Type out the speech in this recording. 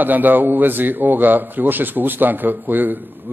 Nadam da u vezi ovoga Krivošejskog ustanka koji